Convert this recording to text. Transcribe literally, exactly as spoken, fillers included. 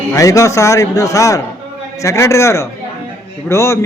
అయిగో sir, ఇప్పుడు sir, secretary గారు, ఇప్పుడు.